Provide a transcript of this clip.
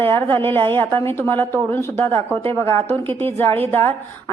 तयार झालेले आहे. आता मी तुम्हाला तोडून सुद्धा दाखवते. बघा, आतून किती जाळीदार.